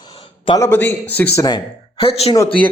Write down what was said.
Thalapathy 69 H Vinod.